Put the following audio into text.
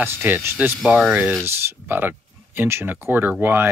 Hitch. This bar is about 1.25 inches wide.